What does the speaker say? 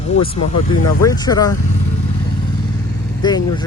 8 година вечора. День уже.